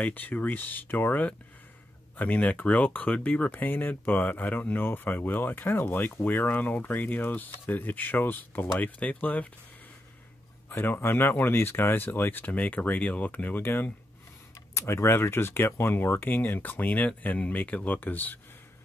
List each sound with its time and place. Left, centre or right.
0.0 s speech: left
10.7 s speech: left